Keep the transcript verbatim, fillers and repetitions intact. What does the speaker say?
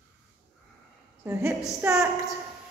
So hips stacked.